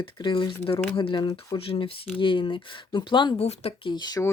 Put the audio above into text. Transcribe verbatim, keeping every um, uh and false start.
Відкрились дороги для надходження всієї. Не- Ну, план був такий, що.